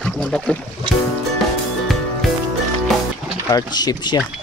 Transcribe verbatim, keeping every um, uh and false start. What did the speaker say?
Mga bato. Heart shape siya.